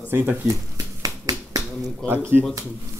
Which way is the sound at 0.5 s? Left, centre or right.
Right.